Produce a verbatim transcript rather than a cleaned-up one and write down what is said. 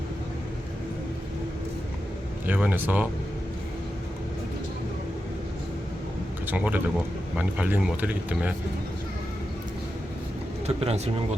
에이원에서 가장 오래되고 많이 팔린 모델이기 때문에 특별한 설명보다.